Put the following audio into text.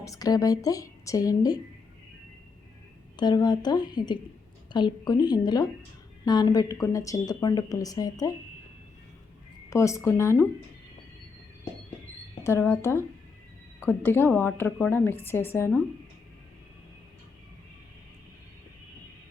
Subscribe అయితే చేయండి. తర్వాత ఇది కలుపుకొని ఇందులో నానబెట్టుకున్న చింతపండు పులుసు అయితే పోసుకున్నాను. తర్వాత కొద్దిగా వాటర్ కూడా మిక్స్ చేశాను.